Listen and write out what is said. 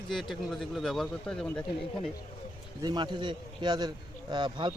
যে টেকনোলজিগুলো ব্যবহার করতে হয়, যেমন দেখেন এখানে যে মাঠে যে পেঁয়াজের ভাল।